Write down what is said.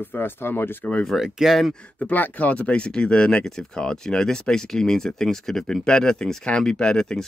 The first time, I'll just go over it again. The black cards are basically the negative cards. You know, this basically means that things could have been better, things can be better, things